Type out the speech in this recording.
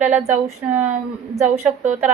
आपल्याला जाऊ शकतो. तर.